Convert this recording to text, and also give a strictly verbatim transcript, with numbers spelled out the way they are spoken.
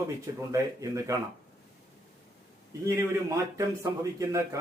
സംഭവിച്ചിട്ടുണ്ട് എന്ന് കാണാം. ഇങ്ങനെ ഒരു മാറ്റം സംഭവിക്കുന്ന.